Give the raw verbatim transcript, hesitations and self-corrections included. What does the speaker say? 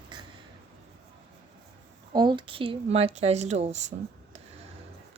Oldu ki makyajlı olsun.